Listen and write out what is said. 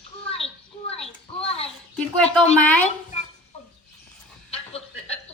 กล้วยกล้วยกล้วย กินกล้วยต้มไหม